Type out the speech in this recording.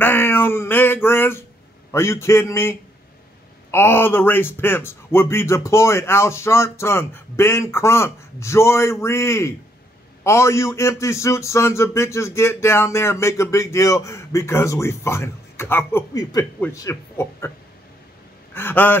Damn niggers. Are you kidding me? All the race pimps would be deployed. Al Sharptongue, Ben Crump, Joy Reid. All you empty suit sons of bitches, get down there and make a big deal because we finally got what we've been wishing for. A